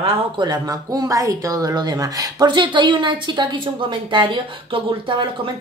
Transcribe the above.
Con las macumbas y todo lo demás. Por cierto, hay una chica que hizo un comentario que ocultaba los comentarios.